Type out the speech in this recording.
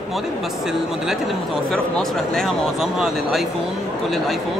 موديل، بس الموديلات اللي متوفرة في مصر هتلاقيها معظمها للايفون، كل الايفون.